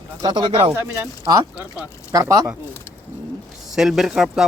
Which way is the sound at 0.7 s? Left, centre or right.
Right.